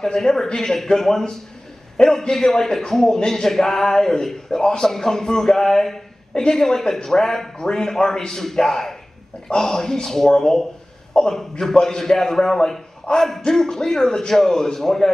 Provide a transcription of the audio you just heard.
Because they never give you the good ones. They don't give you like the cool ninja guy or the awesome kung fu guy. They give you like the drab green army suit guy. Like, oh, he's horrible. All your buddies are gathered around like, I'm Duke, leader of the Joes. And one guy